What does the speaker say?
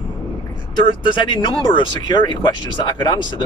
There's any number of security questions that I could answer that